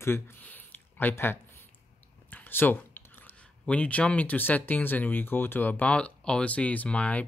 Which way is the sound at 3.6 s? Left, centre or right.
Left.